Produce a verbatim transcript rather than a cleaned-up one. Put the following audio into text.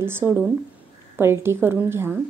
सोडून पलटी करून घ्या.